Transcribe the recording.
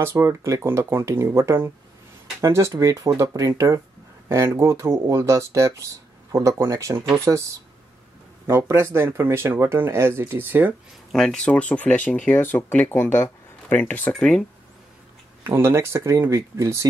Password, click on the continue button and just wait for the printer and go through all the steps for the connection process. Now press the information button as it is here, and it's also flashing here, so click on the printer screen. On the next screen we will see